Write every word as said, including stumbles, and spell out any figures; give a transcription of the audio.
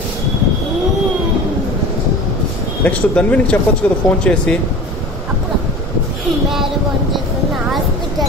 Next ధన్వినికి చెప్పొచ్చు కదా phone చేసి. అప్పుడు మేడం ఫోన్ చేస్తున్న హాస్పిటల్.